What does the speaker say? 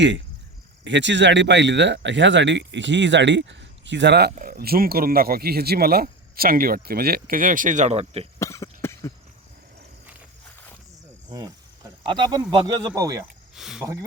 ह्याची जाडी पाहिली तर ही जाडी ही जरा झूम करून दाखवा की ह्याची मला चांगली वाटते, म्हणजे त्याच्यापेक्षाही जाड वाटते. आता आपण भगव्याचं पाहूया. भगव्या.